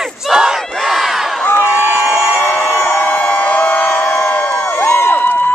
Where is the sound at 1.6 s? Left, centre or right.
Right.